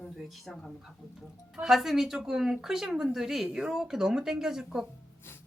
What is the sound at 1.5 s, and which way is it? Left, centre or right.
Speech, centre.